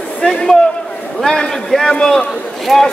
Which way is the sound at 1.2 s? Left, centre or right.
Centre.